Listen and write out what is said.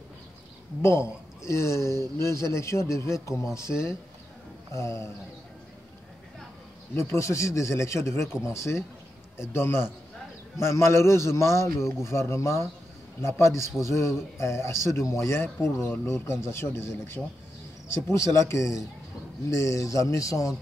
Bon, les élections devaient commencer, le processus des élections devrait commencer demain. Mais malheureusement, le gouvernement n'a pas disposé assez de moyens pour l'organisation des élections. C'est pour cela que les amis sont